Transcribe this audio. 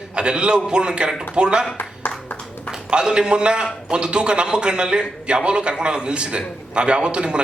ಅದೆಲ್ಲವೂ ಪೂರ್ಣ ಕ್ಯಾರೆಕ್ಟರ್. ಪೂರ್ಣ ಅದು ನಿಮ್ಮನ್ನ ಒಂದು ತೂಕ ನಮ್ಮ ಕಣ್ಣಲ್ಲಿ ಯಾವಾಗಲೂ ಕರ್ಕೊಂಡು ನಿಲ್ಸಿದೆ. ನಾವ್ ಯಾವತ್ತೂ ನಿಮ್ಮನ್ನ.